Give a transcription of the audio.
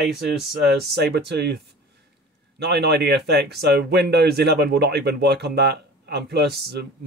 Asus Sabertooth 990FX, so Windows 11 will not even work on that. And plus,